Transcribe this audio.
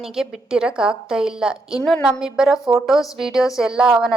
ಬಿಟ್ಟಿರಕ್ ಆಗ್ತಾ ಇಲ್ಲ. ಇನ್ನು ನಮ್ಮಿಬ್ಬರ ಫೋಟೋಸ್, ವಿಡಿಯೋಸ್ ಎಲ್ಲ ಅವನ.